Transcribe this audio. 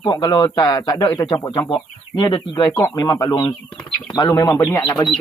Kalau tak ada kita campur-campur. Ni ada 3 ekor memang Pak Long memang berniat nak bagi.